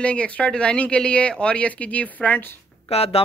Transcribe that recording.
मिलेंगे extra designing के लिए। और ये इसकी जी फ्रंट का दामन।